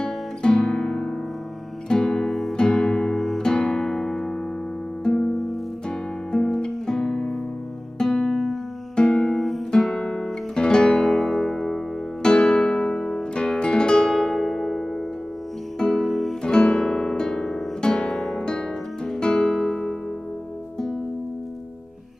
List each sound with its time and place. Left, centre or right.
0.0 s guitar: centre
1.9 s music: centre
2.5 s music: centre
3.2 s music: centre
3.4 s music: centre
8.9 s music: centre
9.3 s music: centre
9.7 s guitar: centre
14.0 s music: centre
16.4 s guitar: centre
18.1 s music: centre